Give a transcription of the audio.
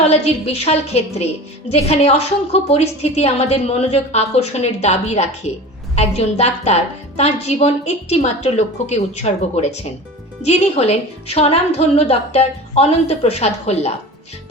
লজির বিশাল ক্ষেত্রে, যেখানে অসংখ্য পরিস্থিতি আমাদের মনোযোগ আকর্ষণের দাবি রাখে, একজন ডাক্তার তার জীবন একটি মাত্র লক্ষ্যকে উৎসর্গ করেছেন, যিনি হলেন স্বনামধন্য ডক্টর অনন্ত প্রসাদ হোল্লা।